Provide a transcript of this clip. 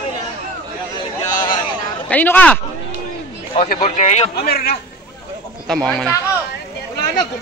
Kanino ka? O si Borgeo. Ah, meron na. Puta mo, mana. Wala na.